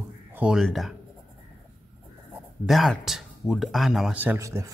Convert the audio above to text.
holder. That would earn ourselves the